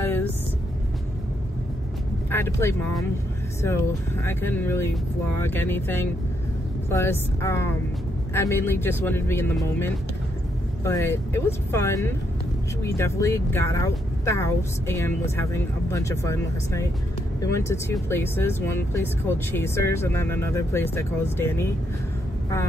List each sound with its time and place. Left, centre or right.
0.0 s vehicle: centre
2.3 s speech: centre